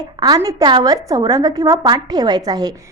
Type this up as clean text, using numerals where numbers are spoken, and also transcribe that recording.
आणि त्यावर चौरंग किंवा पाट ठेवायचा आहे.